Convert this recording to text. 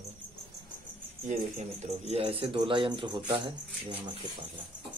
ये देखिए मित्रों, ये ऐसे दोला यंत्र होता है ये हमारे पास।